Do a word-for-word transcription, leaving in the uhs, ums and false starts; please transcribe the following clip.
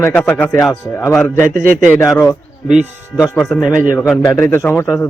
কাছাকাছি আছে। আবার যাইতে যাইতে এটা আরো বিশ দশ পার্সেন্ট নেমে যাবে, কারণ ব্যাটারিতে সমস্যা আছে।